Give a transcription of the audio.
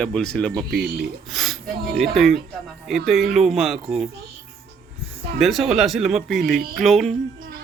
Available sila mapili. Ito yung luma ko. Dahil sa wala sila mapili, clone.